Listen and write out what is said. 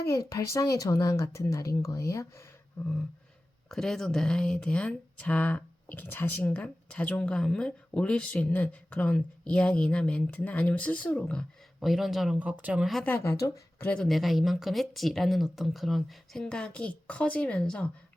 발상의 전환 같은 날인 거예요. 그래도 나에 대한 이렇게 자신감, 자존감을 올릴 수 있는 그런 이야기나 멘트나 아니면 스스로가 뭐 이런저런 걱정을 하다가도 그래도 내가 이만큼 했지라는 어떤 그런 생각이 커지면서.